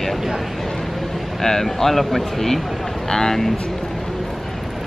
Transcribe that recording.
Yeah. I love my tea, and